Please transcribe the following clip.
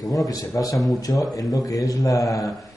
Bueno, que se basa mucho en lo que es la,